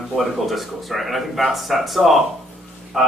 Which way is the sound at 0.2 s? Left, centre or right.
Centre.